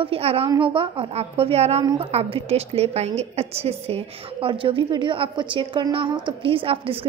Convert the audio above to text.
भी आराम होगा और आपको भी आराम होगा, आप भी टेस्ट ले पाएंगे अच्छे से। और जो भी वीडियो आपको चेक करना हो तो प्लीज़ आप।